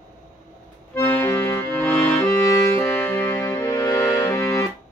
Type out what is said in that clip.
(no speech)